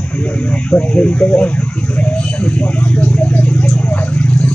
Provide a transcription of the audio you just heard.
បាត់វិញទៅអស់។